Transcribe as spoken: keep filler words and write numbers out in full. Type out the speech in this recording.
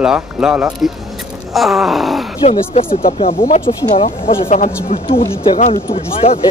Là, là, là, et... Ah. Puis on espère se taper un bon match au final, hein. Moi je vais faire un petit peu le tour du terrain, le tour du stade. Et